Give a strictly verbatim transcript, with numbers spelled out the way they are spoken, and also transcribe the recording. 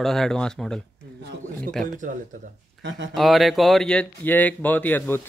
थोड़ा सा advance model. इसको, इसको कोई भी चला लेता था। और एक और ये ये एक बहुत ही अद्भुत।